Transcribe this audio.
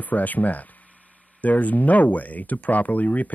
Fresh mat. There's no way to properly repair.